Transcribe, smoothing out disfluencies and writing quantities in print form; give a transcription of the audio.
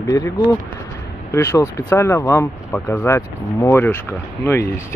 Берегу. Пришел специально вам показать морюшко. Ну и,